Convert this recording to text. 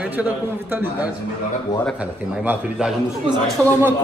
Era com vitalidade. Mas é melhor agora, cara. Tem mais maturidade muscular. Mas eu vou te falar uma